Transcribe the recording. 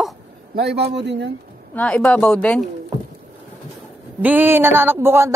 Naibabaw din yan. Naibabaw din. Di nananakbo ka.